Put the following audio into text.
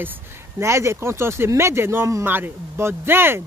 Na they come talk say make dem no marry, but then.